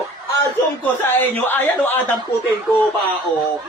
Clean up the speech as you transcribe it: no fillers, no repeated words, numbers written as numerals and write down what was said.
Zoom ko sa inyo. Ayan o, adamputin ko pa, oh.